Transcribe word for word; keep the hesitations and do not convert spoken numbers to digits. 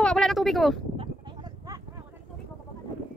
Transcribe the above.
Wala na tubig oh.